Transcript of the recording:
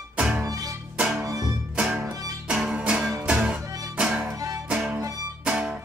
(no speech)